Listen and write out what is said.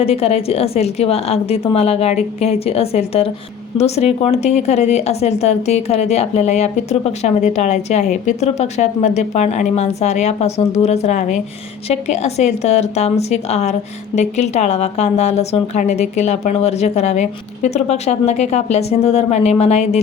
खरेदी करायची असेल किंवा अगदी तुम्हाला गाडी घ्यायची असेल तर दुसरी कोणतीही खरेदी असेल तर ती खरेदी आपल्याला या पितृपक्षामध्ये टाळायची आहे. पितृपक्षात मद्यपान आणि मांसाहार यापासून दूरच राहावे. शक्य असेल तर तामसिक आहार देखील टाळावा. कांदा लसूण खाणे देखील आपण वर्ज्य करावे. पितृपक्षात नखे कापल्यास हिंदू धर्माने मनाई दिली.